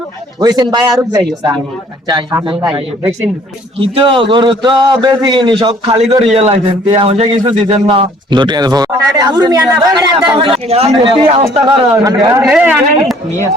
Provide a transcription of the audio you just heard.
হইছেন ভাই, আর যাই। দেখছেন। কি তো গরু তো বেশি কিনি সব খালি করে লাগছেন, তুই আমাকে কিছু দিতেন না। কি অবস্থা করো?